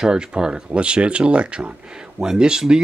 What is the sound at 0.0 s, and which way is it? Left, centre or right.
Speech, centre.